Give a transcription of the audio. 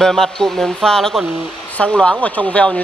Bề mặt cụm đèn pha nó còn sáng loáng và trong veo như.